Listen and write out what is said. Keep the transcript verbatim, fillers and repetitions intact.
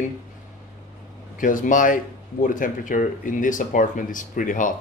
Because my water temperature in this apartment is pretty hot.